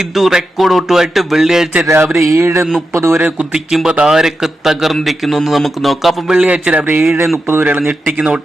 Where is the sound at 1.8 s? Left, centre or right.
Right.